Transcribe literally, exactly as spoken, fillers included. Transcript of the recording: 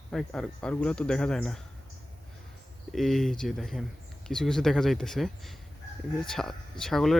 আর আরগুলো তো দেখা যায় না। এই যে দেখেন, কিছু কিছু দেখা যাইতেছে। ছাগলের।